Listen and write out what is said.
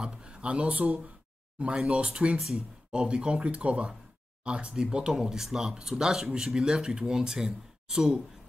and also minus 20 of the concrete cover at the bottom of the slab. So that we should be left with 110. So